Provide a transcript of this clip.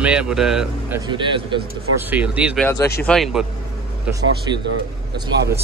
Made with a few days because the first field, these bales are actually fine, but the first field they're a small bit.